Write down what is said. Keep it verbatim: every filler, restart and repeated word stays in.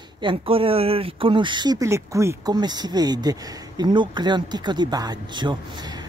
È ancora riconoscibile qui, come si vede, il nucleo antico di Baggio.